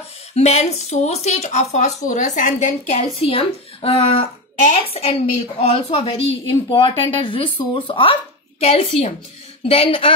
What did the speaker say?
main sources of phosphorus. And then calcium, eggs and milk also a very important resource of calcium. Then